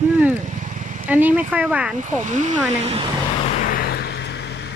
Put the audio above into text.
อันนี้ไม่ค่อยหวานขมหน่อยนึง